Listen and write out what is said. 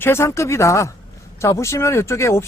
최상급이다. 자, 보시면 이쪽에.